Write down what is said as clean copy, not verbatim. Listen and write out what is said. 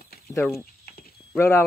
The Rhode Island.